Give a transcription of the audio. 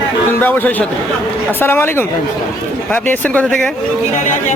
ব্যবসায়ীর সাথে। আসসালামু আলাইকুম ভাই, আপনি এসেছেন কোথা থেকে?